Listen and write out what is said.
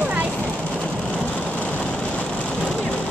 What I say.